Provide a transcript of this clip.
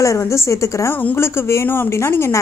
Colour வந்து சேர்த்துக்கிறேன். உங்களுக்கு வேணும் அப்படின்னா நீங்கள்